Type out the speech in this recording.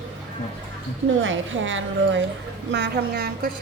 เหนื่อยแทนเลย มาทำงานก็